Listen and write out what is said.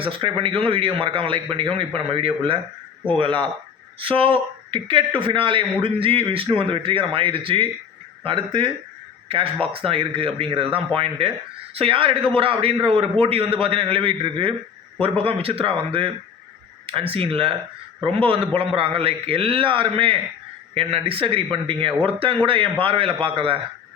Subscribe பண்ணிக்கோங்க, video மறக்காமல் like பண்ணிக்கோங்க. இப்போ நம்ம வீடியோக்குள்ளே போகலாம். So ticket to finale முடிஞ்சு விஷ்ணு வந்து வெற்றிகரம் ஆயிடுச்சு. அடுத்து கேஷ் பாக்ஸ் தான் இருக்குது அப்படிங்கிறது தான் பாயிண்ட்டு. ஸோ யார் எடுக்க போகிறா அப்படின்ற ஒரு போட்டி வந்து பார்த்தீங்கன்னா நிலவிட்டு இருக்கு. ஒரு பக்கம் விசித்ரா வந்து அன்சீனில் ரொம்ப வந்து புலம்புறாங்க. லைக் எல்லாருமே என்னை டிஸ்அக்ரி பண்ணிட்டீங்க, ஒருத்தன் கூட என் பார்வையில் பார்க்கல.